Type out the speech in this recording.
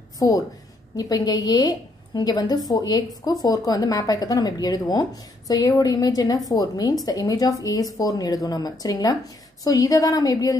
4. இப்போ இங்கே ஏ, இங்கே வந்து 4, ஏக்கு 4க்கும் வந்து மேப் ஆகிக்க தான் நம்ம இப்படி எழுதுவோம். ஸோ ஏவோட இமேஜ் என்ன? 4 means the image of A is 4னு எழுதுவோம் நம்ம, சரிங்களா? ஸோ இதை தான் நம்ம எப்படி